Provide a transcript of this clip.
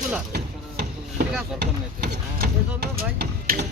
ঠিক আছে, এজন্য ভাই।